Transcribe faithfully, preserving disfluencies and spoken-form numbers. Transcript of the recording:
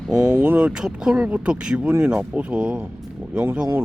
어, 오늘 첫 콜부터 기분이 나빠서 영상을.